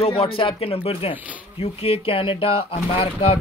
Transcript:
जो व्हाट्सएप के नंबर्स हैं, यूके, कनाडा, अमेरिका।